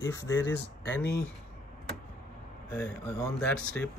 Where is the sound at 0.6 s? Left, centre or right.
Left.